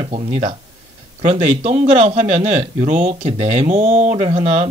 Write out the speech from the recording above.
봅니다. 그런데 이 동그란 화면을 이렇게 네모를 하나